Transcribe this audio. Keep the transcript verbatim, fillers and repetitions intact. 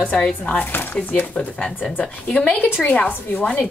Sorry, it's not, because you have to put the fence in. So you can make a tree house if you wanted.